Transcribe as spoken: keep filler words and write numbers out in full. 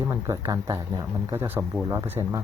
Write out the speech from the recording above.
ที่มันเกิดการแตกเนี่ยมันก็จะสมบูรณ์ ร้อยเปอร์เซ็นต์มาก